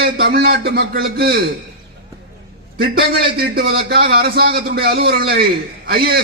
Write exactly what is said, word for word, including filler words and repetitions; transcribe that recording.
தமிழ்நாட்டு மக்களுக்கு திட்டங்களை தீட்டுவதற்காக அரசாங்கத்தினுடைய அலுவலர்களை ஐ. ஏ.